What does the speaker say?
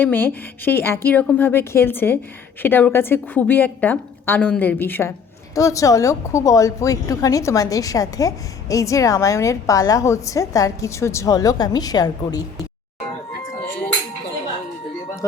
মেয়ে সেই একই রকমভাবে খেলছে, সেটা ওর কাছে খুবই একটা আনন্দের বিষয়। তো চলো খুব অল্প একটুখানি তোমাদের সাথে এই যে রামায়ণের পালা হচ্ছে তার কিছু ঝলক আমি শেয়ার করি।